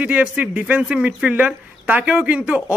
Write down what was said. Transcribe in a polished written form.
City FC defensive midfielder, তাকেও কিন্তু।